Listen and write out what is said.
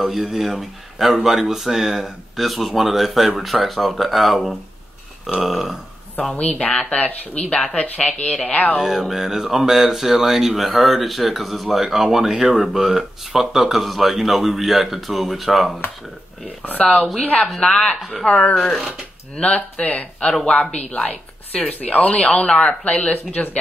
You feel me? Everybody was saying this was one of their favorite tracks off the album. So we about to check it out. Yeah, man. I'm mad as hell I ain't even heard it yet, because it's like I want to hear it, but it's fucked up because it's like, you know, we reacted to it with y'all and shit. Yeah. So we have not heard nothing of the YB. Like, seriously, only on our playlist we just